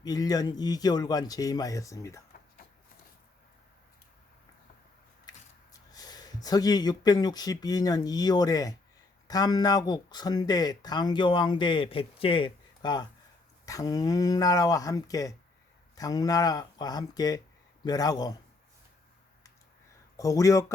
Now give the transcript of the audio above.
1년 2개월간 재임하였습니다. 서기 662년 2월에 탐라국 선대 당교왕대의 백제가 당나라와 함께 멸하고 고구려.